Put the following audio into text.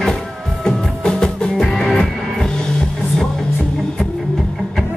It's what you do.